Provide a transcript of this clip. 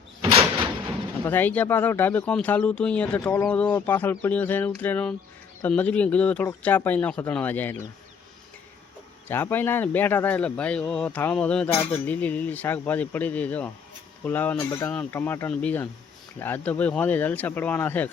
પછી આવી ગયા પાછો ઢાબે, કોમ ચાલુ હતું અહીંયા, તો ટોલો તો પાછળ પડ્યો છે ને ઉતરેલો. તો મજૂરી કીધું થોડોક ચા પાઈ નાખો, તણવા જાય. એટલે ચા પાઈ ના બેઠા હતા એટલે ભાઈ ઓહો, થાળમાં જોયું તો આ તો લીલી લીલી શાકભાજી પડી હતી, જો ફુલાવાના, બટાકા, ટમાટા ને બીજા. એટલે આજ તો ભાઈ હોદે જલસા પડવાના છે.